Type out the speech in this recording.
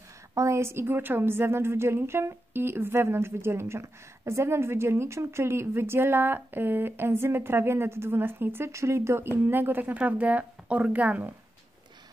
Ona jest i gruczołem zewnątrzwydzielniczym, i wewnątrzwydzielniczym. Zewnątrzwydzielniczym, czyli wydziela enzymy trawienne do dwunastnicy, czyli do innego tak naprawdę organu.